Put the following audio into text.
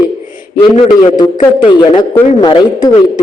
என்னுடைய துக்கத்தை எனக்குள் மறைத்து வைத்து.